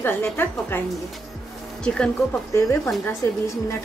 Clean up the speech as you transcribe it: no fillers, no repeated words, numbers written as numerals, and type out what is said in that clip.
गलने तक पकाएंगे। चिकन को पकते हुए 15 से 20 मिनट।